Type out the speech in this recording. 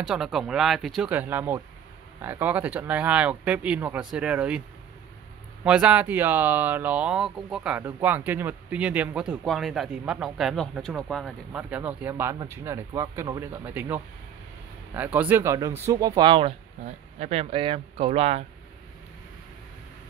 Chọn là cổng line phía trước này là 1. Đấy, các bác có thể chọn line 2 hoặc tape in hoặc là CDR in. Ngoài ra thì nó cũng có cả đường quang kia, nhưng mà tuy nhiên thì em có thử quang lên tại thì mắt nó cũng kém rồi. Nói chung là quang này thì mắt kém rồi, thì em bán phần chính là để các bác kết nối với điện thoại máy tính thôi. Đấy, có riêng cả đường sub off out này. Đấy, FM, AM, cầu loa.